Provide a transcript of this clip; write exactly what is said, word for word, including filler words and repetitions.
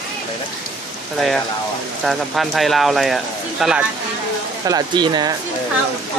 อะไรอะสานสัมพันธ์ไทยลาวอะไรอะตลาด ตลาดจีนนะฮะ